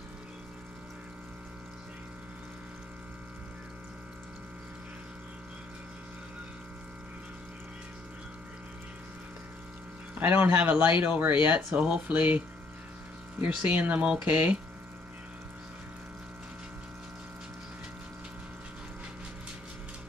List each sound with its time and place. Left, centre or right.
10.1 s speech: right